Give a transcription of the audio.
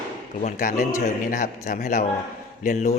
กระบวนการเล่นเชิงนี้นะครับทำให้เราเรียนรู้